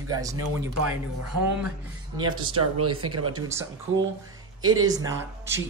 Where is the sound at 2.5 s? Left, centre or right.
Right.